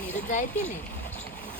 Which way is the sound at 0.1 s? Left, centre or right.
Left.